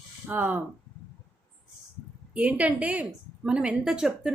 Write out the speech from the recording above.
ఏంటంటే మనం ఎంత చెప్తున్నా.